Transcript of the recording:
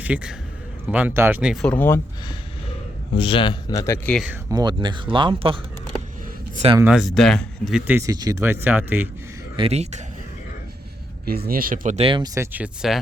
Вантажний фургон. Вже на таких модних лампах. Це в нас йде 2020 рік. Пізніше подивимося, чи це.